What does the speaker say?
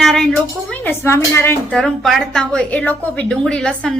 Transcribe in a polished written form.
નારાયણ લોકો હોય ને, સ્વામિનારાયણ ધર્મ પાળતા હોય, એ લોકો બી ડુંગળી લસણ.